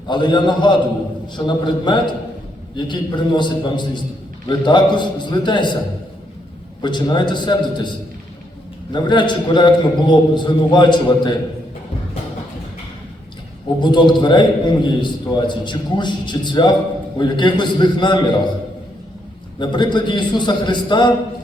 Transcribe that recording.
Але я нагадую, що на предмет, який приносить вам злість, ви також злитеся, починаєте сердитись. Навряд чи коректно було б звинувачувати ободок дверей у моїй ситуації, чи кущ, чи цвях у якихось злих намірах. На прикладі Ісуса Христа.